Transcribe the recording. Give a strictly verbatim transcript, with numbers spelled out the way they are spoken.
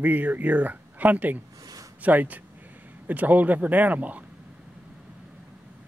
Be your, your hunting sights. It's a whole different animal.